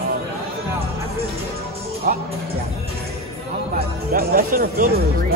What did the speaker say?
That center fielder is.